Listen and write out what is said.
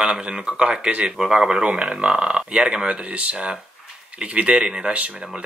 Me oleme siin kahekesi, pole väga palju ruumi ja nüüd ma järgemööda siis likvideerin neid asju, mida mul.